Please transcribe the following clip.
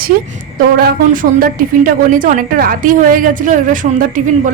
তো ওরা এখন সন্ধ্যার টিফিনটা করে নিয়েছে, অনেকটা রাতই হয়ে গেছিলো, এটা সন্ধ্যার টিফিন বলে।